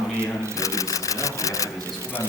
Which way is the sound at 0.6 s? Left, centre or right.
Left.